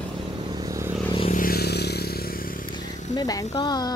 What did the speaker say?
Mấy bạn có.